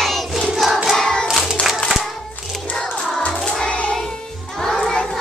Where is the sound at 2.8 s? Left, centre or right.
Centre.